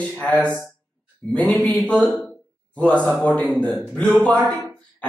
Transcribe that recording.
Has many people who are supporting the blue party.